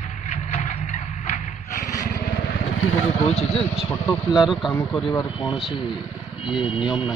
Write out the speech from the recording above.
ଏତିକି କହୁଛି ଯେ ଛୋଟ ପିଲାର କାମ କରିବାର କୌଣସି ଇଏ ନିୟମ ନାହିଁ।